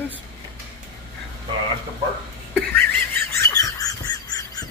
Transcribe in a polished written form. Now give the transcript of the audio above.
But I like the burgers.